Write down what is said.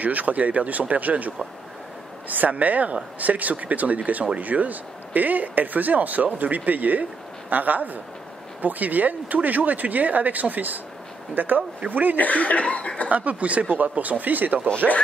Je crois qu'il avait perdu son père jeune, je crois. Sa mère, celle qui s'occupait de son éducation religieuse, et elle faisait en sorte de lui payer un rav pour qu'il vienne tous les jours étudier avec son fils. D'accord? Elle voulait une étude un peu poussée pour son fils, il est encore jeune.